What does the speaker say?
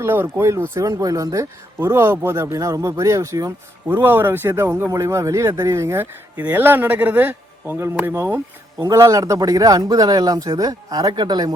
ஒரு கோயில், சிவன் கோயில் வந்து உருவாக போகுது அப்படின்னா ரொம்ப பெரிய விஷயம். உருவாகிற விஷயத்த உங்கள் மூலியமாக வெளியில் தெரிவிங்க. இது எல்லாம் நடக்கிறது உங்கள் மூலியமாகவும் உங்களால் நடத்தப்படுகிற அன்பு தானம் எல்லாம் செய்து அறக்கட்டளை.